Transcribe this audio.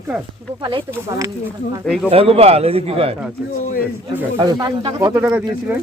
গোপাল, এই তো গোপাল, আমি এই গোপাল, এই যে কি কয়? আচ্ছা, ঠিক আছে। কত টাকা দিয়েছিলেন?